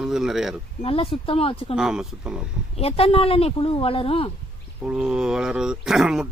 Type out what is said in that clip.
மருந்துகள் நிறையா இருக்குது. நல்லா சுத்தமாக வச்சுக்கணும். ஆமாம், சுத்தமாக இருக்கும். எத்தனை நாள் புழு வளரும்? புழு வளர்றது.